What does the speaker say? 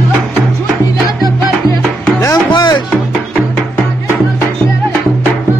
Dem xweş.